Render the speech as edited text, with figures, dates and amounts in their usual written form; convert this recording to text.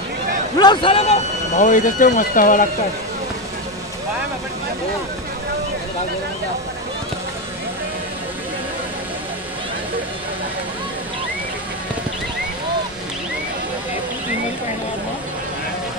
भाऊ इथेच ते मस्त हवा लागतात.